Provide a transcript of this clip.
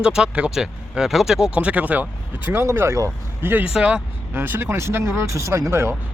접착 백업재. 예, 백업재 꼭 검색해보세요. 중요한 겁니다. 이게 있어야 실리콘의 신장률을 줄 수가 있는 거예요.